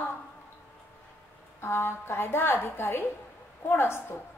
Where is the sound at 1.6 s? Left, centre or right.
Left.